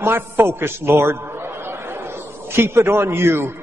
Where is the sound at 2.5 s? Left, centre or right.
Right.